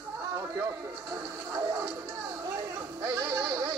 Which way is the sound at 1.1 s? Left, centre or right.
Right.